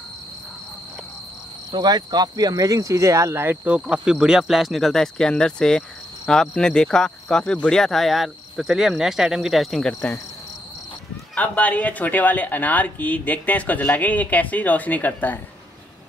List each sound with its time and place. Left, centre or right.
1.7 s speech: right
3.8 s speech: centre
11.3 s speech: centre